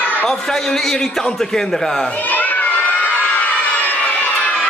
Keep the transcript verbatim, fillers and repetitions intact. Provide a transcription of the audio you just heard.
Of zijn jullie irritante kinderen?